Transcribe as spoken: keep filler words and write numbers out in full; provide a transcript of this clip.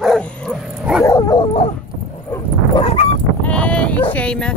Hey, Seamus.